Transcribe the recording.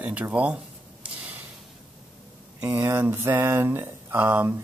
Interval. And then